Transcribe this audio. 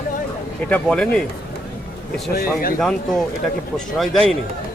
এটা বলেনি, দেশের সংবিধান তো এটাকে প্রশ্রয় দেয়নি।